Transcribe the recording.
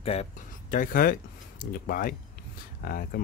Kẹp trái khế Nhật Bãi. Cái.